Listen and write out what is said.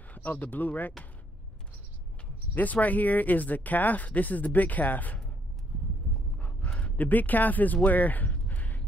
Of the BlueRec. This right here is the calf. This is the big calf. The big calf is where